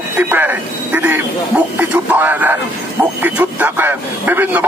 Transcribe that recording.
মুক্তি পেয়ে তিনি মুক্তিযুদ্ধকে বিভিন্ন।